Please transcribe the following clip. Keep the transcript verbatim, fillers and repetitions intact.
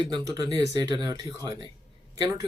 সিদ্ধান্তটা নিয়েছে এটা নেওয়া ঠিক হয় নাই। কেন ঠিক?